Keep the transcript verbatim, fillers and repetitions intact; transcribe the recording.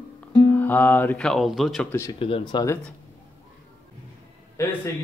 Harika oldu. Çok teşekkür ederim Saadet. Evet sevgili.